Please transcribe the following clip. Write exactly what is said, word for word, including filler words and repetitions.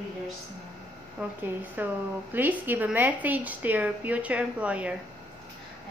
Years now. Okay, so please give a message to your future employer.